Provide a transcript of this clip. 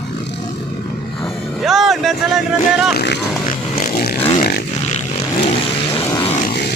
Yun, Benzaline Rivera.